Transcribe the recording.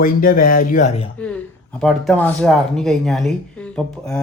കോയിന്റെ value അറിയാം. അപ്പോൾ അടുത്ത മാസം അറിഞ്ഞു കഴിഞ്ഞാൽ ഇപ്പൊ.